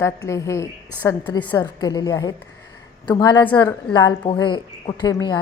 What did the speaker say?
त्यातले हे संत्री सर्व केलेले आहेत. तुम्हाला जर लाल पोहे कुठे मी.